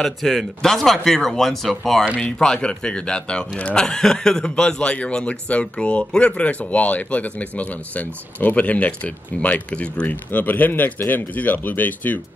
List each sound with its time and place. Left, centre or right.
0.0 s speech: centre; by 12.2 s left